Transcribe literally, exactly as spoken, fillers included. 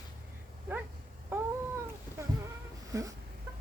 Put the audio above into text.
นุ่นโอ้